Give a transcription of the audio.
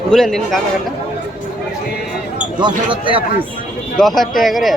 বলেন দিন দাম এখানটা। 10,000 টাকা পিস। 10,000 টাকা করে।